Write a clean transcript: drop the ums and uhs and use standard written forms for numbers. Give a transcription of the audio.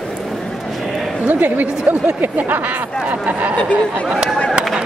Look at me still looking.